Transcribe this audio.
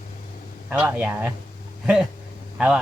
Hák ꞌva dả. Hák ꞌva.